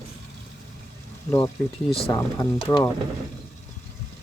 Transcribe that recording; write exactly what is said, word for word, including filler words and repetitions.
รอบอยู่ที่ สามพัน รอบ